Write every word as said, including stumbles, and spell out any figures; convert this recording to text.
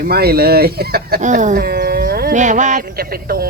ไม่เลย เออ แม่ว่า มันจะไปตรง